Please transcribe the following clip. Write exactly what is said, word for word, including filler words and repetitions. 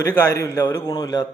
ഒരു കാര്യമില്ല, ഒരു ഗുണമില്ല.